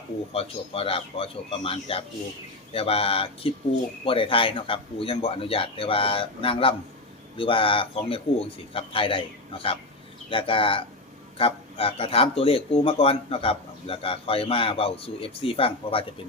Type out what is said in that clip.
ปู่ขอโชคขอลาภขอโชคขอหมานจากปู่แต่ว่าคลิปปู่บ่ได้ถ่ายเนาะครับปู่ยังบ่อนุญาตแต่ว่านางรำหรือว่าของแม่ครูจังซี่ครับถ่ายได้เนาะครับ แล้วก็ ครับก็ถามตัวเลขปู่มาก่อนเนาะครับแล้วก็ค่อยมาเว้าสู่ FC ฟังเพราะว่าจะเป็น